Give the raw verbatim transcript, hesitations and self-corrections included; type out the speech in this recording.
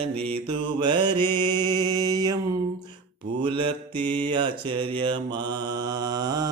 ഇതുവരെയും പുലർത്തിയ ആശ്ചര്യമാ.